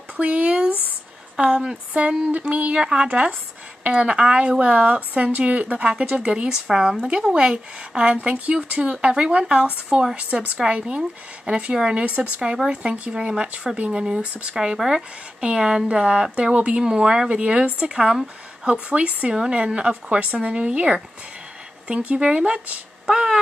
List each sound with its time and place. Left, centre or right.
0.2 s a woman's voice: right
16.5 s a woman's voice: right
18.9 s a woman's voice: right; by 23.4 s centre